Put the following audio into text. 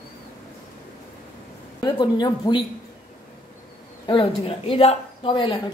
கொஞ்சம் புளி எவ்வளோ வச்சுக்கிறேன். இதான் துவையல்.